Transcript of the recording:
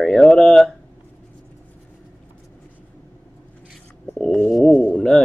Mariota. Oh, nice.